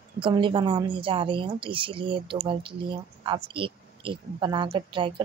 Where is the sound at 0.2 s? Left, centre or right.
Centre.